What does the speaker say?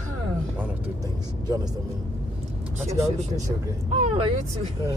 One or two things. Do you understand me? But you are looking so great. Oh, you too.